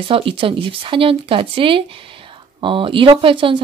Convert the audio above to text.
2024년까지 1억 8천